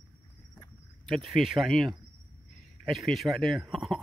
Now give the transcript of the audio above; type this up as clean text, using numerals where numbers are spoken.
That's a fish right here. That's fish right there.